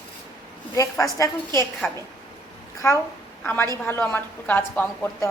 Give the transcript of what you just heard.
ব্রেকফাস্টে এখন কেক খাবে, খাও, আমারই ভালো, আমার একটু কাজ কম করতে।